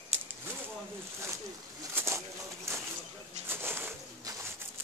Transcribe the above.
Yo'q, hozir ishlasi.